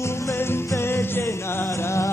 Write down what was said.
Mente llenará.